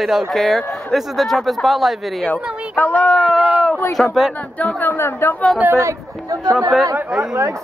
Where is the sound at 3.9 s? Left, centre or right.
Centre.